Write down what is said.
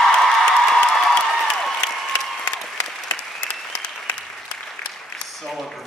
Solo.